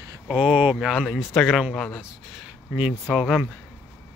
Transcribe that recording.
О, мен ана Инстаграмға ана нені салғам.